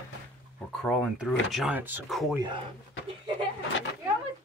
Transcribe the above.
We're crawling through a giant sequoia.